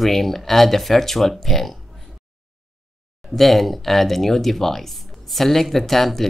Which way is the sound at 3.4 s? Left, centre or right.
Centre.